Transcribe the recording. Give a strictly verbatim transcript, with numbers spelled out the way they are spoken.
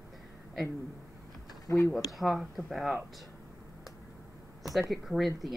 And we will talk about Second Corinthians.